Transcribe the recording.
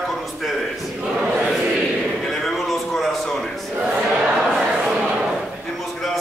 Con ustedes. Elevemos los corazones. Demos gracias.